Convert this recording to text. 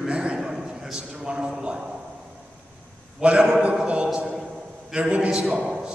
Married life, you have such a wonderful life. Whatever we're called to, there will be struggles.